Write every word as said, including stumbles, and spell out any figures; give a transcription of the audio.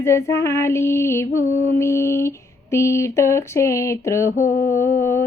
झाली भूमी तीर्थक्षेत्र हो.